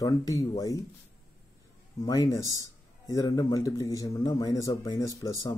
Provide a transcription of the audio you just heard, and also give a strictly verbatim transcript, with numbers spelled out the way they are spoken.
Twenty Y minus இது ரெண்டும் multiplication பண்ணால் minus of minus ப்ளஸ்ஸாக.